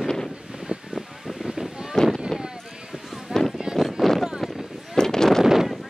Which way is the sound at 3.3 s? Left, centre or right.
Centre.